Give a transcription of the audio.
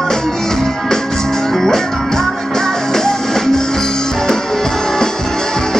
Leaves. When I'm coming, gotta let.